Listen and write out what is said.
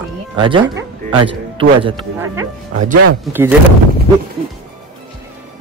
आजा आजा, तू आजा, तू आजा कीजिएगा।